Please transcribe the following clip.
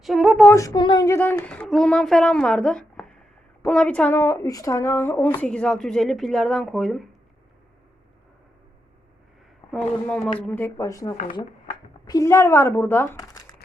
Şimdi bu boş. Bunda önceden rulman falan vardı. Buna bir tane, 3 tane 18650 pillerden koydum. Ne olur ne olmaz bunu tek başına koyacağım. Piller var burada.